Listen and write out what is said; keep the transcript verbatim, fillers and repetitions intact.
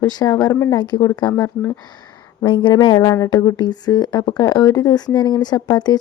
അപ്പോൾ ഷവർമ്മ ഉണ്ടാക്കി കൊടുക്കാൻ പറഞ്ഞ് ഭയങ്കര മേളാണ് കേട്ടോ കുട്ടീസ്. അപ്പോൾ ഒരു ദിവസം ഞാനിങ്ങനെ ചപ്പാത്തി.